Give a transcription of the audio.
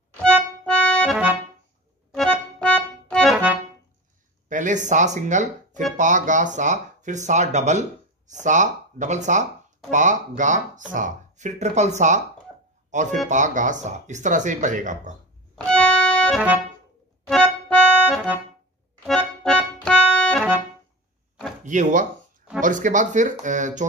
पहले सा सिंगल, फिर पा गा सा, फिर सा डबल सा डबल सा, पा गा सा, फिर ट्रिपल सा और फिर पा गा सा। इस तरह से ही बजेगा आपका। ये हुआ। और इसके बाद फिर चौथे